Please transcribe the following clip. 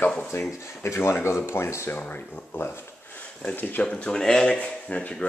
Couple things if you want to go to the point of sale, right, left. That takes you up into an attic, and that's your garage.